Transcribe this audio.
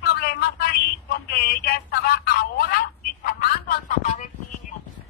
Problemas ahí donde ella estaba ahora difamando al papá del niño.